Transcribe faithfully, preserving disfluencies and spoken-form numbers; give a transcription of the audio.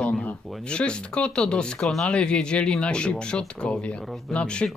Wszystko to doskonale wiedzieli nasi przodkowie. Na przykład.